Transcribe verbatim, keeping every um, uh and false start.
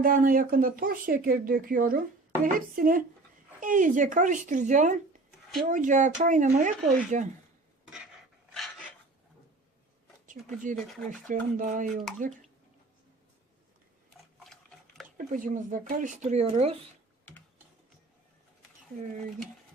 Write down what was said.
Bardağına yakında toz şeker döküyorum ve hepsini iyice karıştıracağım ve ocağa kaynamaya koyacağım. Çırpıcıyla karıştıralım, daha iyi olacak. Çırpıcımızla karıştırıyoruz. Şöyle.